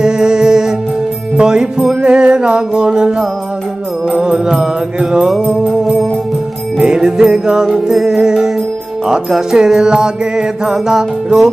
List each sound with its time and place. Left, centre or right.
0.0 s music: centre
6.8 s music: centre